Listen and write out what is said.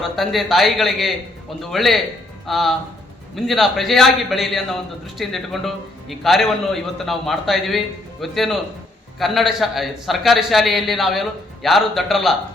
ಅವರ ತಂದೆ ತಾಯಿಗಳಿಗೆ ಒಂದು ಒಳ್ಳೆ ಮುಂದಿನ ಪ್ರಜೆಯಾಗಿ ಬೆಳೆಯಲಿ ಅನ್ನೋ ಒಂದು ದೃಷ್ಟಿಯಿಂದ ಇಟ್ಟುಕೊಂಡು ಈ ಕಾರ್ಯವನ್ನು ಇವತ್ತು ನಾವು ಮಾಡ್ತಾ ಇದ್ದೀವಿ. ಇವತ್ತೇನು ಕನ್ನಡ ಸರ್ಕಾರಿ ಶಾಲೆಯಲ್ಲಿ ನಾವೇನು ಯಾರೂ ದಡ್ರಲ್ಲ.